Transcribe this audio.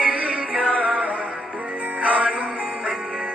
ഞാൻ കാണും.